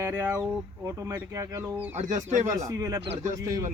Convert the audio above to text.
رہیا، اوہ آٹومیٹک آ کہہ لو۔ Adjustable آ۔ Adjustable آ، بالکل جی۔ Adjustable۔